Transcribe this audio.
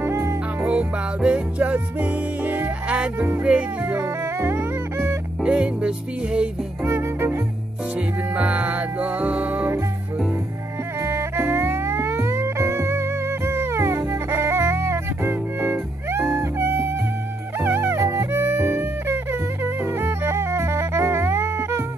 I'm homebound, it's just me and the radio. Ain't misbehaving, saving my love for you.